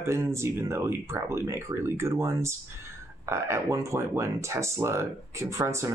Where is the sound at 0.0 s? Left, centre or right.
Right.